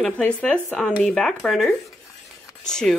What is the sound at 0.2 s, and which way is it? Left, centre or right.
Speech, centre.